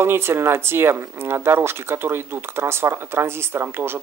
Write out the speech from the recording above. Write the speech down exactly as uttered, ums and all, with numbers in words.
Дополнительно те дорожки, которые идут к трансфор-, транзисторам, тоже.